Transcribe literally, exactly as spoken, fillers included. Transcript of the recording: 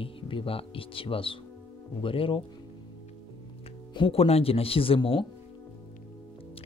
Biba ikibazo. Ubwo rero nk'uko nanjye nashyizemo.